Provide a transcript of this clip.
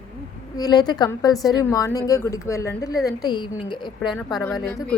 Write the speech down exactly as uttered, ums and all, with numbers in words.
వీలైతే కంపల్సరీ మార్నింగే గుడికి వెళ్ళండి, లేదంటే ఈవినింగ్ ఎప్పుడైనా పర్వాలేదు.